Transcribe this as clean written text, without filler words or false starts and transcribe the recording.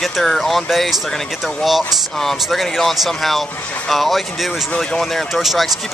Get their on base, they're going to get their walks, so they're going to get on somehow. All you can do is really go in there and throw strikes. Keep